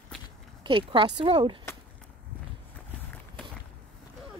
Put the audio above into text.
Okay, cross the road.